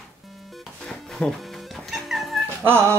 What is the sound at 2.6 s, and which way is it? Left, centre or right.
Speech, right.